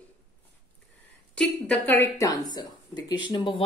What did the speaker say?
Tick the correct answer. The question number